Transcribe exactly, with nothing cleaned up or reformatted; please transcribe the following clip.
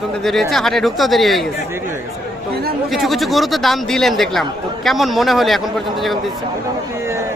দেরি হয়েছে, হাটে ঢুকতেও দেরি হয়ে গেছে। দেরি হয়ে গেছে। তো কিছু কিছু গরু তো দাম দিলেন দেখলাম, তো কেমন মনে হলো এখন পর্যন্ত যেগুলো দিচ্ছেন? মোটামুটি।